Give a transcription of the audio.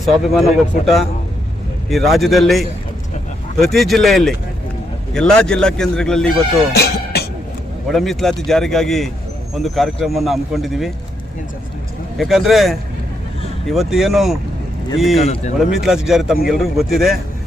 ಸ್ವಾಭಿಮಾನ ಒಕ್ಕೂಟ ಈ ರಾಜ್ಯದಲ್ಲಿ ಪ್ರತಿ ಜಿಲ್ಲೆಯಲ್ಲಿ, ಎಲ್ಲ ಜಿಲ್ಲಾ ಕೇಂದ್ರಗಳಲ್ಲಿ ಇವತ್ತು ಒಳ ಮೀಸಲಾತಿ ಜಾರಿಗಾಗಿ ಒಂದು ಕಾರ್ಯಕ್ರಮವನ್ನು ಹಮ್ಮಿಕೊಂಡಿದ್ದೀವಿ. ಯಾಕಂದರೆ ಇವತ್ತು ಏನು ಈ ಒಳ ಮೀಸಲಾತಿ ಜಾರಿ ತಮಗೆಲ್ರಿಗೂ ಗೊತ್ತಿದೆ.